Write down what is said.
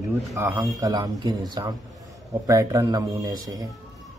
आहंग कलाम के निज़ाम और पैटर्न नमूने से है।